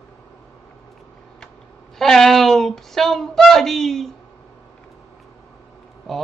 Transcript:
Help! Somebody!